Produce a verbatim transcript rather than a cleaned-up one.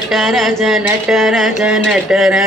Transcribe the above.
Nataraja Nataraja Nataraja.